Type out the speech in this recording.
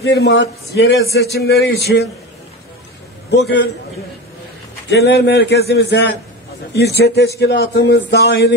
1 Mart yerel seçimleri için bugün genel merkezimize ilçe teşkilatımız dahil.